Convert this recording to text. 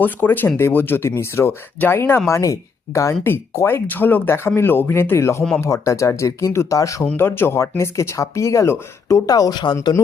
করেছেন দেবজ্যোতি মিশ্র। জানি না মানে গানটি কয়েক ঝলক দেখা মিলল অভিনেত্রী লহমা ভট্টাচার্যের, কিন্তু তার সৌন্দর্য হটনেসকে ছাপিয়ে গেল টোটা ও শান্তনু।